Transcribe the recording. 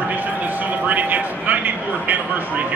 Tradition is celebrating its 94th anniversary.